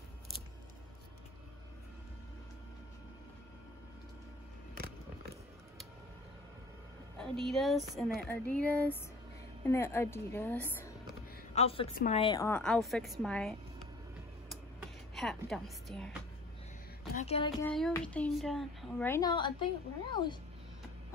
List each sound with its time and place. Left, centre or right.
7.2 s a woman's voice: centre
11.5 s a woman's voice: centre
15.1 s a woman's voice: centre
17.1 s speech: left
17.6 s a woman's voice: centre